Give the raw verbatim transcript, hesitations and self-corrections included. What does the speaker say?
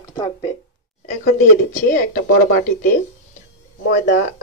থাকবে। এখন দিয়ে দিচ্ছি একটা বড় বাটিতে ময়দা।